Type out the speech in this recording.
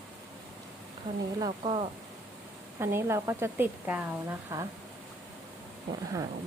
คราวนี้เราก็ อันนี้เราก็จะติดกาวนะคะ หาง